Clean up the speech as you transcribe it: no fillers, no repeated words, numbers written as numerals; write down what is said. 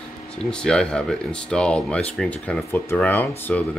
So you can see I have it installed. My screens are kind of flipped around, so the